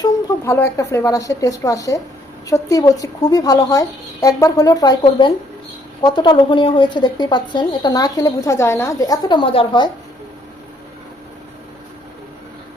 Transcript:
অসম্ভব ভালো একটা ফ্লেভার আসে, টেস্টও আসে। সত্যিই বলছি, খুবই ভালো হয়। একবার হলেও ট্রাই করবেন। কতটা লোভনীয় হয়েছে দেখতেই পাচ্ছেন। এটা না খেলে বোঝা যায় না যে এতটা মজার হয়।